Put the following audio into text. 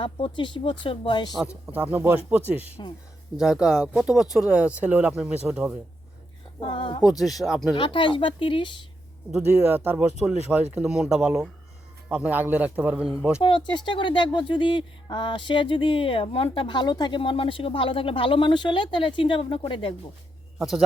25 বছর বয়স। আচ্ছা, আপনার বয়স 25। যাই হোক, কত বছর ছেলে হলে আপনার মেচুরিটি হবে? 25 আপনার। 28 বা 30। যদি তার বয়স 40 হয় কিন্তু মনটা ভালো, আপনাকে আগলে রাখতে পারবেন বয়স। চেষ্টা করে দেখবো, যদি সে যদি মনটা ভালো থাকে, মন মানসিক ভালো থাকলে, ভালো মানুষ হলে তাহলে চিন্তা ভাবনা করে দেখবো। আচ্ছা।